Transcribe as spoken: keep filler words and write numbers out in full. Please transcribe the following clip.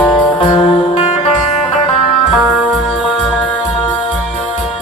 (no speech)